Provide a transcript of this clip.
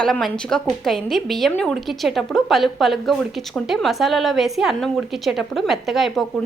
చాలా మంచిగా కుక్ అయింది. బియ్యంని ఉడికించేటప్పుడు పలుకు పలుకుగా ఉడికించుకుంటే మసాలాలో వేసి అన్నం ఉడికించేటప్పుడు మెత్తగా అయిపోకుండా.